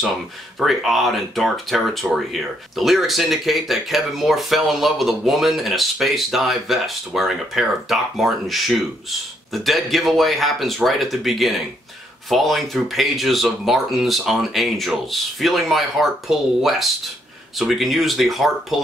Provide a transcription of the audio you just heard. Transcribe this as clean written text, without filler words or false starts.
Some very odd and dark territory here. The lyrics indicate that Kevin Moore fell in love with a woman in a space dye vest wearing a pair of Doc Marten shoes. The dead giveaway happens right at the beginning, falling through pages of Martin's on Angels, feeling my heart pull west. So we can use the heart pulling